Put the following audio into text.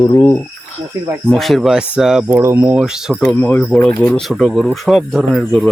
গরু, মোষের বাচ্চা, বড় মোষ, ছোট মোষ, বড় গরু, ছোট গরু, সব ধরনের গরু।